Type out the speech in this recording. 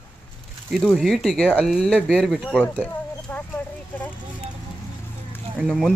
ಇದು ಹೀಟಿಗೆ ಅಲ್ಲೇ ಬೇರು ಬಿಟ್ಕೊಳ್ಳುತ್ತೆ. ಇನ್ನು ಮುಂದೆ.